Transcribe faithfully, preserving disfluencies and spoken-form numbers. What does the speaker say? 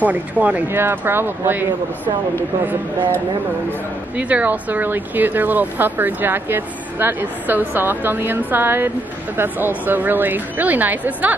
twenty twenty. Yeah, probably. I'll be able to sell them because of bad memories. These are also really cute. They're little puffer jackets. That is so soft on the inside, but that's also really, really nice. It's not